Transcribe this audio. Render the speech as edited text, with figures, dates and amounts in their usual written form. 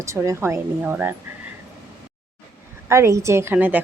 বছরে হয়নি ওরা। আর এই যে এখানে দেখো।